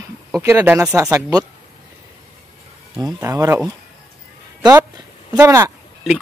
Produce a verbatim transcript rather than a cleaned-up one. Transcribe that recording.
Okay ra dana sa sagbot. Oh, tawa ra oh. Tot, unsa man na?